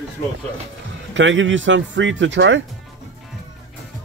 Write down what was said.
Slow, sir. Can I give you some free to try?